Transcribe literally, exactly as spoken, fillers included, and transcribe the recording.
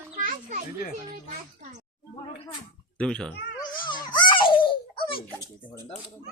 তুমি সরো।